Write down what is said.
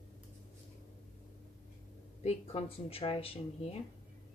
Big concentration here.